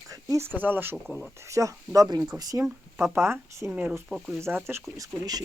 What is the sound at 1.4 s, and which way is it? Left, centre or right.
Speech, right.